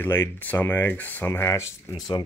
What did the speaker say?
Laid some eggs, some hatched, and some